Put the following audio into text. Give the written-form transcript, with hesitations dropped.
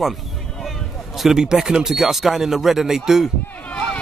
One. It's going to be Beckenham to get us going in the red, and they do.